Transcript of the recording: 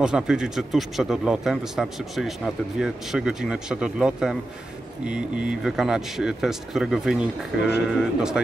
Można powiedzieć, że tuż przed odlotem, wystarczy przyjść na te 2-3 godziny przed odlotem i wykonać test, którego wynik